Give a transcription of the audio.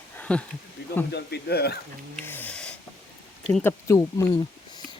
มีกล้องวงจรปิดด้วยเหรอ ถึงกับจูบมือ